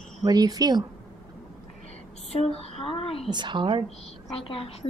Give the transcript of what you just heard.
What do you feel? So hard. It's hard. Like a.